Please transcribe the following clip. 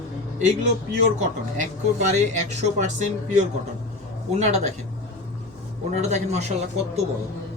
এইগুলো pure cotton, একেবারে 100% pure cotton. ওড়নাটা দেখেন, ওড়নাটা দেখেন মাশাআল্লাহ কত বড়।